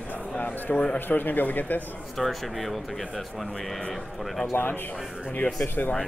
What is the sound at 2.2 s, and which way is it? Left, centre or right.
Speech, centre.